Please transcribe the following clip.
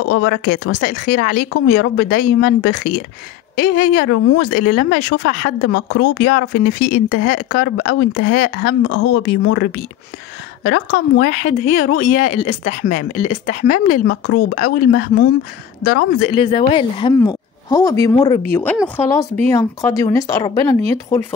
وبركاته. مساء الخير عليكم، يا رب دايما بخير. إيه هي الرموز اللي لما يشوفها حد مكروب يعرف ان في انتهاء كرب أو انتهاء هم هو بيمر بيه؟ رقم واحد هي رؤية الاستحمام. الاستحمام للمكروب أو المهموم ده رمز لزوال همه هو بيمر بيه، وانه خلاص بينقضي، ونسأل ربنا انه يدخل في